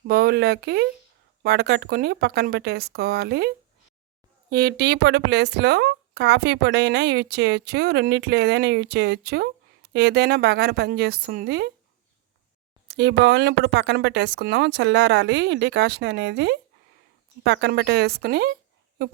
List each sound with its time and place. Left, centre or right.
0.1 s speech: right
12.9 s speech: right